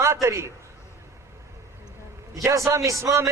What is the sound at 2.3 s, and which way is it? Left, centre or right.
Speech, right.